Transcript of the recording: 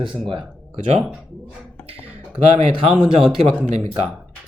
쓴 거야. 그죠? 그 다음에 다음 문장 어떻게 바꾸면 됩니까?